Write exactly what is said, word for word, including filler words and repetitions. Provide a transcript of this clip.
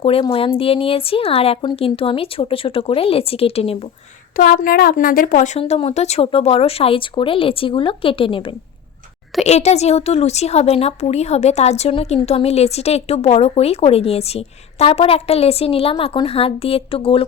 করে ময়াম দিয়ে নিয়েছি। আর এখন কিন্তু আমি ছোট ছোট করে লেচি কেটে নেব। তো আপনারা আপনাদের পছন্দ মতো ছোট বড় সাইজ করে লেচিগুলো কেটে নেবেন। তো এটা যেহেতু লুচি হবে না, পুরি হবে, তার জন্য কিন্তু আমি লেচিটা একটু বড় করেই করে নিয়েছি। তারপর একটা লেচি নিলাম, এখন হাত দিয়ে একটু গোল।